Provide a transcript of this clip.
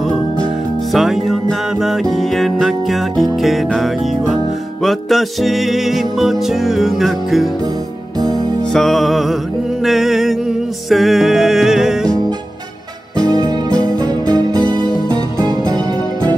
さよなら言えなきゃいけないわ。私も中学3年生。